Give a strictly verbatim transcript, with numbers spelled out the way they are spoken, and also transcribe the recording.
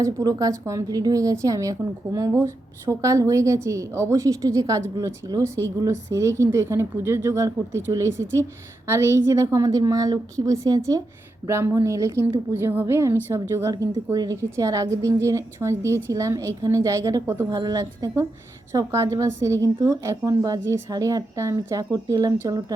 পুরো কাজ কমপ্লিট হয়ে গেছে, আমি এখন ঘুমোবো। সকাল হয়ে গেছে, অবশিষ্ট যে কাজগুলো ছিল সেইগুলো সেরে কিন্তু এখানে পুজোর জোগাড় করতে চলে এসেছি। আর এই যে দেখো আমাদের মা লক্ষ্মী বসে আছে, ব্রাহ্মণ এলে কিন্তু পুজো হবে। আমি সব জোগাড় কিন্তু করে রেখেছি। আর আগের দিন যে ছঁচ দিয়েছিলাম, এখানে জায়গাটা কত ভালো লাগছে দেখো। সব কাজ বাজ সেরে কিন্তু এখন বাজে সাড়ে আটটা, আমি চা করতে এলাম। চলো।